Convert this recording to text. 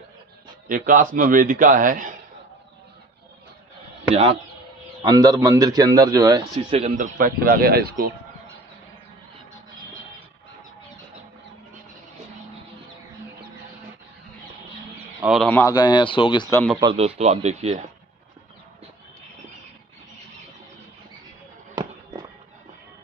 एकाश्म वेदिका है। यहाँ अंदर मंदिर के अंदर जो है शीशे के अंदर पैक करा गया है इसको। और हम आ गए हैं अशोक स्तंभ पर दोस्तों, आप देखिए।